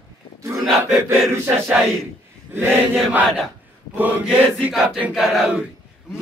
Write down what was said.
Tunapeperusha shairi lenye mada pongezi Kapteni Karauri.